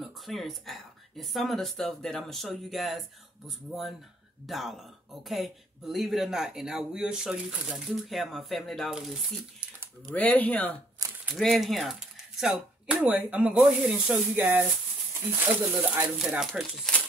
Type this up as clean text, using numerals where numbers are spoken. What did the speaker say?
The clearance aisle. And some of the stuff that I'm going to show you guys was $1, okay? Believe it or not. And I will show you because I do have my Family Dollar receipt right here, right here. So anyway, I'm going to go ahead and show you guys these other little items that I purchased.